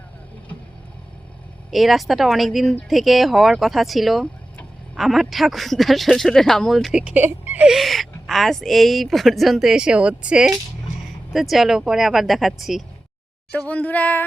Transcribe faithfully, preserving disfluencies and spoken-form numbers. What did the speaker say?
এই রাস্তাটা অনেক দিন থেকে হওয়ার কথা ছিল, আমার ঠাকুরদা শ্বশুরের আমল থেকে আজ এই পর্যন্ত এসে হচ্ছে। তো চলো পরে আবার দেখাচ্ছি। তো বন্ধুরা।